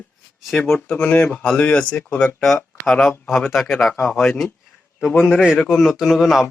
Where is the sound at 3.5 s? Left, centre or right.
Centre.